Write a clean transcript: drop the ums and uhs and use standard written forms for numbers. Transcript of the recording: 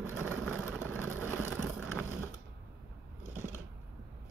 (no speech)